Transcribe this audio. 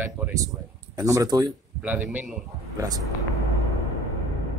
Por el suelo. ¿El nombre tuyo? Vladimir Núñez. Gracias.